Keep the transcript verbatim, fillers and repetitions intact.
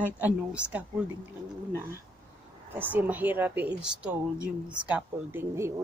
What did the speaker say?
Kahit ano, scaffolding lang muna. Kasi mahirap i-install yung scaffolding na yun.